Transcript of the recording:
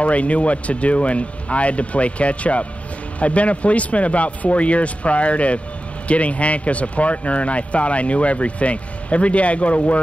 Already knew what to do, and I had to play catch up. I'd been a policeman about 4 years prior to getting Hank as a partner, and I thought I knew everything. Every day I go to work,